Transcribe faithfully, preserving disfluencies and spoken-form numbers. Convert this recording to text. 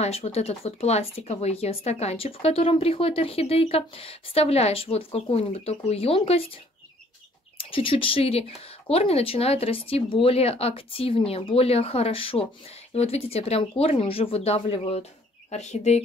Вот этот вот пластиковый стаканчик, в котором приходит орхидейка, вставляешь вот в какую-нибудь такую емкость, чуть-чуть шире, корни начинают расти более активнее, более хорошо. И вот видите, прям корни уже выдавливают орхидейку.